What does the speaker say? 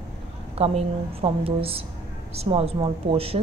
coming from those small small portions.